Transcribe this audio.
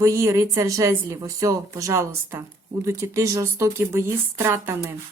Бої, рицар жезлів, ось, о, пожалуйста. Будуть іти жорстокі бої з втратами.